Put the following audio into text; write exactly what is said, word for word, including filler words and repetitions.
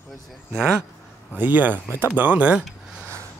Pois é. Né? Aí, é, mas tá bom, né?